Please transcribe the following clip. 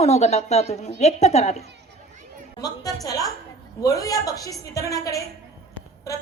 मनोगतातून व्यक्त करावे. मग तर चला वळूया बक्षीस वितरणाकडे.